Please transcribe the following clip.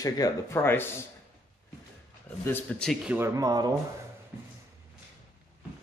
Check out the price of this particular model.